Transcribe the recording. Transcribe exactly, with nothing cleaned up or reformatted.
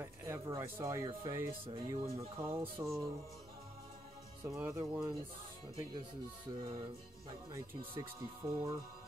Ever I Saw Your Face, a Ewan MacColl song. Some other ones, I think this is uh, like nineteen sixty-four.